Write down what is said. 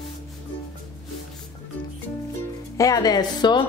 E adesso